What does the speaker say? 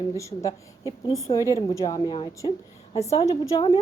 Dışında hep bunu söylerim bu camia için. Hani sadece bu camia.